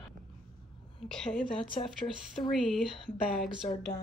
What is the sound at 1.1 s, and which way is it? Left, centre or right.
Speech, centre.